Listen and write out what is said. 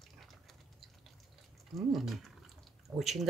Очень.